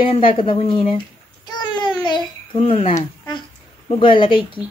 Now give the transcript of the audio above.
എന്താക്കുന്ന കുഞ്ഞീനെ? തിന്നുന്ന മുഖമെല്ലാം കൈക്ക്.